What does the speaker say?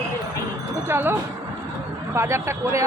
তো চলো বাজারটা করে।